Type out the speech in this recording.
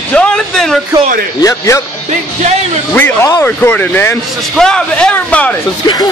Jonathan recorded. Yep. Big J recorded. We all recorded, man. Subscribe to everybody. Subscribe.